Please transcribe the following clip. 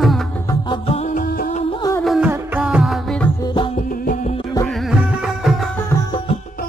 اباڻا مارو نٿا وسرن.